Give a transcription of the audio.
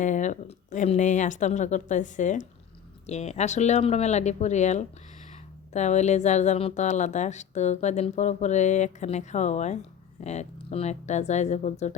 এমনি আস্তামশা করতেছে। আসলে আমরা মেলাডি পরিয়াল, তাহলে যার যার মতো আলাদা। তো কয়দিন পরে পরে একখানে খাওয়া হয়, কোনো একটা যায় যে।